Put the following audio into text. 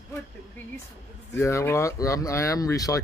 Wood that would be useful. Yeah, well, I am recycling.